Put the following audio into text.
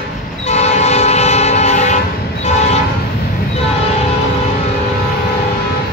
(no speech)